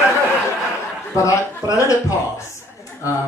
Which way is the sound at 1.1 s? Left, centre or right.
Left.